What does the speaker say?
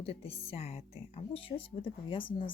Будете сяяти, або щось буде пов'язане.